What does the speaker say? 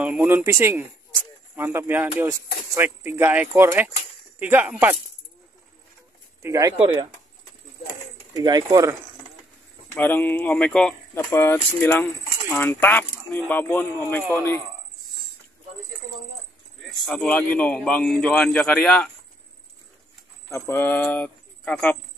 Munun Pising. Mantap ya, dia strike 3 ekor, 3, 4. 3 ekor ya. 3 ekor. Bareng Om Eko dapat 9. Mantap nih babon Om Eko nih. Satu lagi no, Bang Johan Jakaria dapat kakap.